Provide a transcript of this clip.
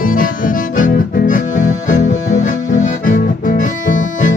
(no speech)